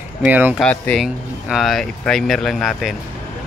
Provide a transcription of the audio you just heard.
Merong cutting, i-primer lang natin.